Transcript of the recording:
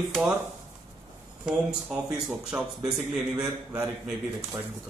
For homes, office, workshops, basically anywhere where it may be required.